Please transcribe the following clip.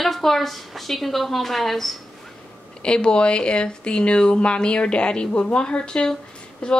And of course, she can go home as a boy if the new mommy or daddy would want her to, as well.